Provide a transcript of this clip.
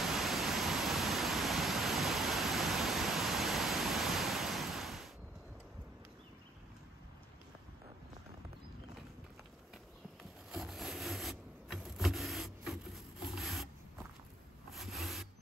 (no speech)